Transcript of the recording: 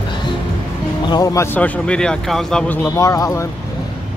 On all of my social media accounts, that was Lamar Allen.